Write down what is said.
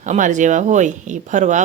અમારા જેવા હોય એ ફરવા.